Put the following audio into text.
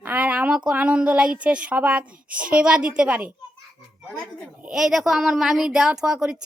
আর আমাকেও আনন্দ লাগিছে সবাক সেবা দিতে পারে। এই দেখো আমার মামি দেওয়া থোয়া করছে।